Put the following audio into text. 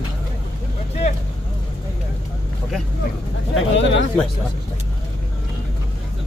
Okay.